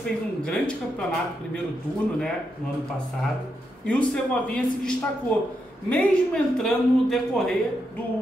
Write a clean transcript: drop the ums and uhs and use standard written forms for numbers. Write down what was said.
Fez um grande campeonato primeiro turno, né, no ano passado, e o Segovinha se destacou, mesmo entrando no decorrer do